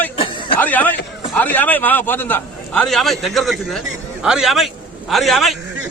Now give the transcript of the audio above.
650, 650 మా పోతుందా? 650 దగ్గరకు వచ్చింది. 650, 650.